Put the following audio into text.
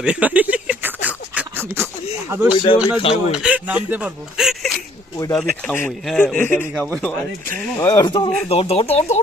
আদৌ শিওর না যে নামতে পারবো। ওইটা আমি খামুই, হ্যাঁ, ওইটা আমি খামুই। ধর ধর ধর ধর ধর।